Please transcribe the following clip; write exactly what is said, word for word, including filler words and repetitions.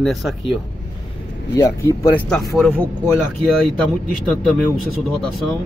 Nessa aqui, ó. E aqui parece que tá fora, eu vou olhar aqui, aí tá muito distante também o sensor de rotação.